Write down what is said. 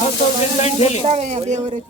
600 રૂપિયા ત્રણ થેલી. 2 વર્ષ.